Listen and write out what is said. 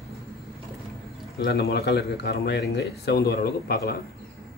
நல்லா இந்த மிளகாயில் இருக்க காரம்லாம் இறங்கி செவந்து வர அளவுக்கு பார்க்கலாம்.